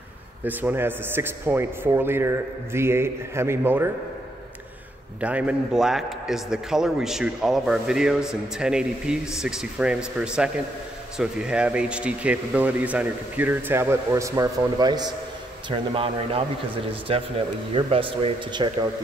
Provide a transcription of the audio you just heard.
This one has a 6.4 liter V8 Hemi motor. Diamond black is the color. We shoot all of our videos in 1080p, 60 frames per second. So if you have HD capabilities on your computer, tablet, or smartphone device, turn them on right now because it is definitely your best way to check out